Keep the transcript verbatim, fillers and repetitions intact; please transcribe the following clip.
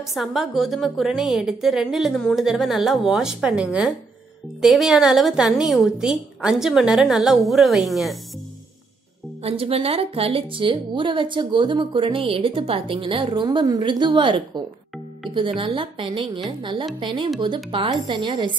சம்பா கோதுமை குருணை எடுத்து ரெண்டுலேருந்து மூணு தடவை நல்லா வாஷ் பண்ணுங்க. தேவையான அளவு தண்ணி ஊற்றி அஞ்சு மணி நேரம் நல்லா ஊற வைங்க. அஞ்சு மணி நேரம் கழிச்சு ஊற வச்ச கோதுமை குருணை எடுத்து பார்த்தீங்கன்னா ரொம்ப மிருதுவாக இருக்கும். இப்போ இதை நல்லா பெனைங்க. நல்லா பெனையும் போது பால் தனியாக.